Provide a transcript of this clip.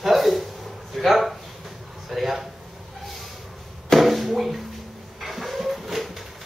เฮ้ย สวัสดีครับ สวัสดีครับ อุ้ย